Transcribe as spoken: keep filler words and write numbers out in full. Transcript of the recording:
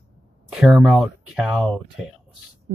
Caramel Cow Tales.